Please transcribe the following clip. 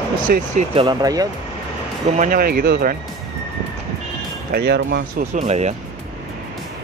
Sisi jalan raya rumahnya kayak gitu, friend. Kayak rumah susun lah ya.